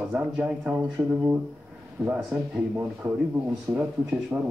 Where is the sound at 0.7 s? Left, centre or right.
Right.